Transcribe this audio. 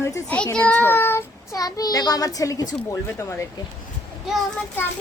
হয়েছে চিকেনের ঝোল। দেখো আমার ছেলে কিছু বলবে তোমাদেরকে।